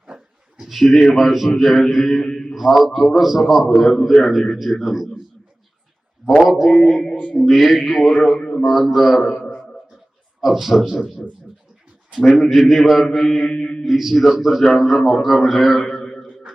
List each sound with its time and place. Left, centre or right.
0.1 s a sound: centre
0.6 s a man's voice: centre
6.5 s a man's voice: centre
8.4 s a man's voice: centre
8.6 s a man's voice: centre
10.4 s a man's voice: centre
12.1 s a man's voice: centre
13.6 s mantra: centre
13.8 s a man's voice: centre